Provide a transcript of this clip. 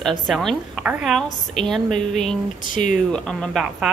Of selling our house and moving to about 5